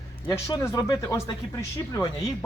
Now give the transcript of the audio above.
Якщо не зробити ось такі прищіплювання, їх